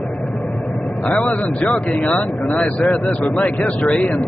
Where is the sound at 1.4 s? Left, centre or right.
Left.